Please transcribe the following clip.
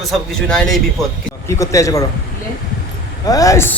সব কিছু, নাইলেই বিপদ। কি করতে আছে করো? এই।